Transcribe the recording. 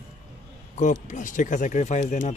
को प्लास्टिक का सेक्रीफाइस देना।